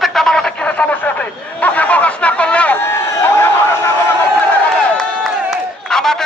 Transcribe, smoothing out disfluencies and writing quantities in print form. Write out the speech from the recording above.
প্রত্যেকটা মানুষের কিছু সমস্যা আছে, মুখে প্রকাশ না করলেও, মুখে প্রকাশ না করলেও মুখে দেখা যায়। আমাদের।